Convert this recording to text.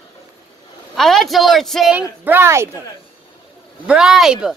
I heard the Lord saying, bribe. Bribe.